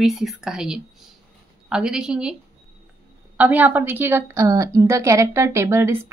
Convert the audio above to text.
B6 का है ये। आगे देखेंगे, अब यहाँ पर देखिएगा in the character table.